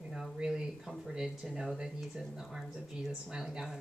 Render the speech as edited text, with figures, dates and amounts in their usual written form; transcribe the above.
really comforted to know that he's in the arms of Jesus smiling down on